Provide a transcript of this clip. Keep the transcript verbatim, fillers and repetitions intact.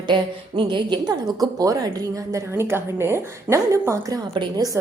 நீங்க எந்த அளவுக்கு போராடுறீங்க அந்த ராணிக்காகன்னு நானும் பாக்குறேன் அப்படின்னு.